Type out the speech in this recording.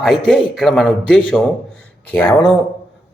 అయితే ఇక్కడ మన ఉద్దేశం కేవలం.